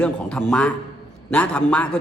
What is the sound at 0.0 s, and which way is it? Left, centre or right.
Speech, centre.